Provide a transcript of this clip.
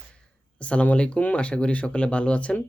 আসসালামু আলাইকুম, আশা করি সকলে ভালো আছেন।